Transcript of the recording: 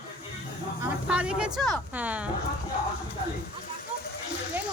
আঠা দেখেছো? হ্যাঁ।